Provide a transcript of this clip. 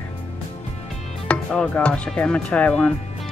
Oh gosh, okay, I'm gonna try one.